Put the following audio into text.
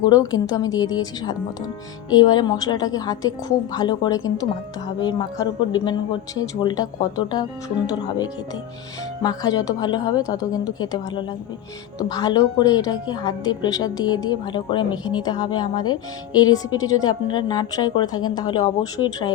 গুঁড়োও কিন্তু আমি দিয়ে দিয়েছি স্বাদ মতন। এইবারে মশলাটাকে হাতে খুব ভালো করে কিন্তু মাখতে হবে। এই মাখার উপর ডিপেন্ড করছে ঝোলটা কতটা সুন্দর হবে খেতে। মাখা যত ভালো হবে তত কিন্তু খেতে ভালো লাগবে। তো ভালো করে এটাকে হাত দিয়ে প্রেশার দিয়ে দিয়ে ভালো করে মেখে নিতে হবে আমাদের। এই রেসিপিটি যদি আপনারা না ট্রাই করে থাকেন তাহলে অবশ্যই ট্রাই।